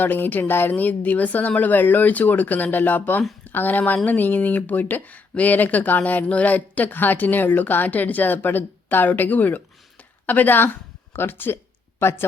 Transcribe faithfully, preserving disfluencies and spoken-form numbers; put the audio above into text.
തുടങ്ങിയിട്ടുണ്ടായിരുന്നു. ഈ ദിവസം നമ്മൾ വെള്ളമൊഴിച്ച് കൊടുക്കുന്നുണ്ടല്ലോ, അപ്പം അങ്ങനെ മണ്ണ് നീങ്ങി നീങ്ങി പോയിട്ട് വേരൊക്കെ കാണുമായിരുന്നു. ഒരൊറ്റ കാറ്റിനേ ഉള്ളൂ, കാറ്റടിച്ച് അതപ്പോടെ താഴോട്ടേക്ക് വീഴും. അപ്പോൾ ഇതാ കുറച്ച് പച്ച.